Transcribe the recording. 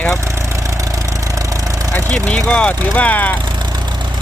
ครับ อาชีพนี้ก็ถือว่า